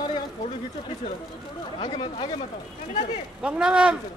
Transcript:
अरे यार फोटो खींचो, पीछे रहो, आगे मत, आगे मत आओ। कंगना मैम।